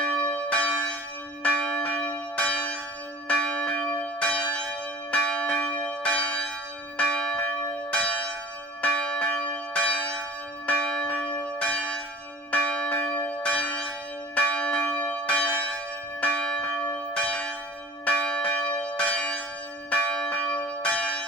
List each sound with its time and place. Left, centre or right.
0.0 s church bell: centre